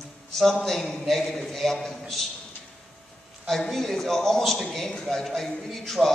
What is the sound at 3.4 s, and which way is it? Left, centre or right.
A man's voice, centre.